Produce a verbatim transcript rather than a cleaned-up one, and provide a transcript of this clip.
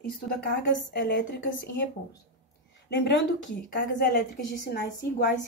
Estuda cargas elétricas em repouso. Lembrando que cargas elétricas de sinais iguais.